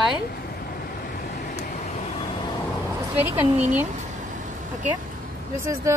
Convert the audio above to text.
It's very convenient. Okay, this is the